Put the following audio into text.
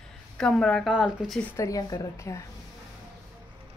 कमरा का हाल कुछ इस तरह कर रखा है।